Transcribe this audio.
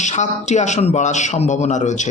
7টি আসন বাড়ার সম্ভাবনা রয়েছে।